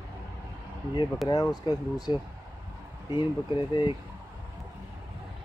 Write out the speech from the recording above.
ये बकरा है उसका, दूसरे तीन बकरे थे, एक।